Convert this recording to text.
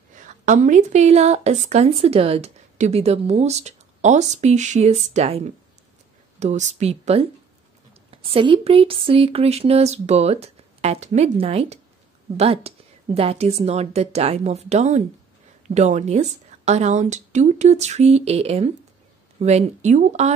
Amritvela is considered to be the most auspicious time. Those people celebrate Sri Krishna's birth at midnight, but that is not the time of dawn. Dawn is around 2 to 3 a.m. when you are